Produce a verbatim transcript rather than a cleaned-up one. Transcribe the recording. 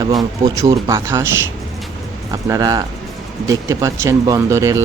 এবং প্রচুর বাতাস। আপনারা দেখতে পাচ্ছেন বন্দরের।